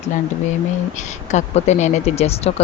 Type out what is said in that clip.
ఇట్లాంటివి ఏమీ కాకపోతే నేనైతే జస్ట్ ఒక.